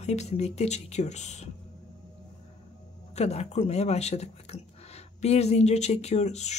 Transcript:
Hepsini birlikte çekiyoruz. Bu kadar kurmaya başladık bakın. Bir zincir çekiyoruz.